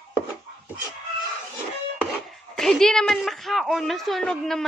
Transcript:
Kay di naman makaon, masunog naman.